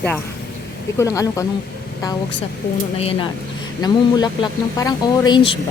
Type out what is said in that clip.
Hindi ko lang alam kung anong tawag sa puno na yan na namumulaklak ng parang orange ba.